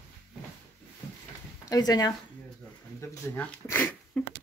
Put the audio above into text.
Do widzenia. Jezu, do widzenia.